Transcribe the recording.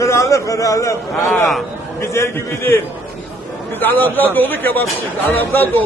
Kralı, kralı, kralı. Bizler gibi değil. Biz anamdan doğdu kebapçıyız. Anamdan doğdu.